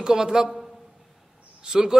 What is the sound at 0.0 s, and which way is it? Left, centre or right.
Speech, right.